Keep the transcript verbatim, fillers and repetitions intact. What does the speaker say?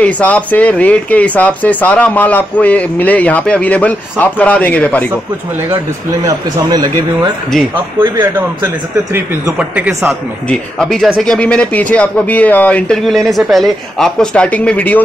हिसाब से, रेट के हिसाब से सारा माल आपको मिले यहाँ पे अवेलेबल आप करा देंगे व्यापारी को। सब कुछ मिलेगा, डिस्प्ले में आपके सामने लगे भी हुए हैं जी। आप कोई भी आइटम हमसे ले सकते हैं, थ्री पीस दुपट्टे के साथ में। जी अभी जैसे कि अभी मैंने पीछे आपको अभी इंटरव्यू लेने से पहले आपको स्टार्टिंग में वीडियो।